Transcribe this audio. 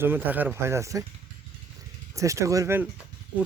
জমে থাকার ভয় আছে। চেষ্টা করবেন।